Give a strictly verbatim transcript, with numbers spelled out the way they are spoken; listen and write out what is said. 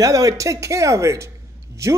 Other way, take care of it.